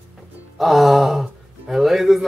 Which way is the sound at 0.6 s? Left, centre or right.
Centre.